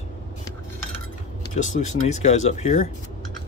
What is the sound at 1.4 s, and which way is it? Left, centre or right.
Speech, left.